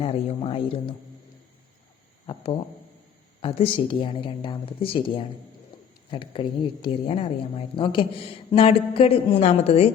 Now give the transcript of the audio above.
അറിയുമായിരുന്നു. അപ്പോൾ അത് ശരിയാണ്, രണ്ടാമത്തത് ശരിയാണ്. നടുക്കടിന് ഈട്ടിയെറിയാൻ അറിയാമായിരുന്നു. ഓക്കെ, നടുക്കട് മൂന്നാമത്തത്.